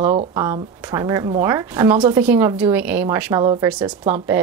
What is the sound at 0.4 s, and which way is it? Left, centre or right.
A woman's voice, centre.